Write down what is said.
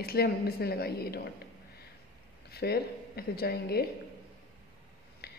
इसलिए हम इसने लगाई ये डॉट। फिर ऐसे जाएंगे।